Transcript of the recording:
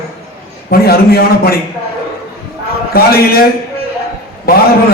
பணி அருமையான பணி. காலையிலே பாரத.